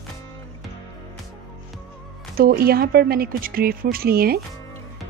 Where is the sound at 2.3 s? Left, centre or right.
Right.